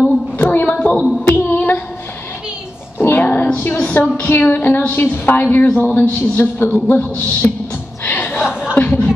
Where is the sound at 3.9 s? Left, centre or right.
Left.